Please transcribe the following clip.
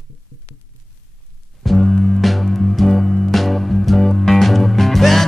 (no speech)